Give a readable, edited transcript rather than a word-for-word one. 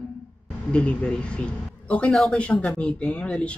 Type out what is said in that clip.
delivery fee. Okay na okay siyang gamitin. Madali.